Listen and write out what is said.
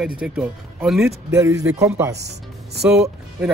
Detector. On it, there is the compass. So when